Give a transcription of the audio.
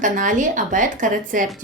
Каналі Абетка рецептів.